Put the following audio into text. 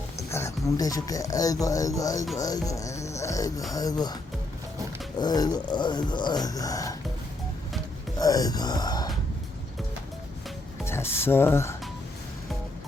그래, 뭉대줄게. 아이고, 아이고, 아이고, 아이고, 아이고, 아이고, 아이고, 아이고, 아이고, 아이고. 잤어.